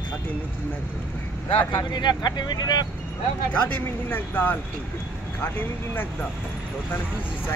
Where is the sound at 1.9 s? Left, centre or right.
Left.